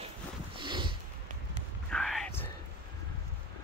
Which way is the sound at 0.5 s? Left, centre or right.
Centre.